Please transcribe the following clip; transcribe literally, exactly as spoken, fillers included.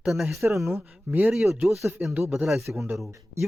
ತನ್ನ ಹೆಸರನ್ನು ಮೇರಿಯೋ ಜೋಸೆಫ್ ಎಂದು ಬದಲಾಯಿಸಿಕೊಂಡರು.